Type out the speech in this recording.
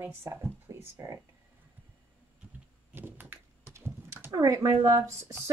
27th, please, Spirit. All right, my loves.